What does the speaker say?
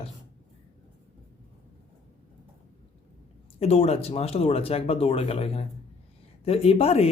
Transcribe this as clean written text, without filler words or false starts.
এ দৌড়াচ্ছে, মানুষটা দৌড়াচ্ছে, একবার দৌড়ে গেল এখানে। তো এবারে।